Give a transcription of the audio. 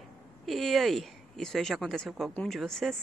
E aí, isso aí já aconteceu com algum de vocês?